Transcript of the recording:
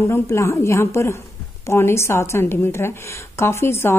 यहाँ पर 6.75 सेंटीमीटर है। काफ़ी ज़्यादा।